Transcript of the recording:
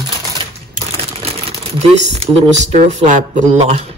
This little stir fry.